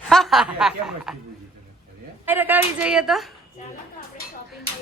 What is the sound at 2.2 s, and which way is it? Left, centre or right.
A woman's voice, centre.